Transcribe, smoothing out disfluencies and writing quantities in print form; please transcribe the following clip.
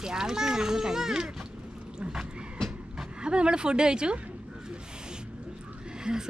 അത്യാവശ്യം ഞാനൊന്ന് കഴുകി. അപ്പോൾ നമ്മൾ ഫുഡ് കഴിച്ചു.